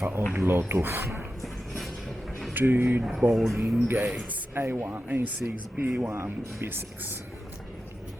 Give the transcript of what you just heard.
Odlotów. Czyli boarding gates A1, A6, B1, B6.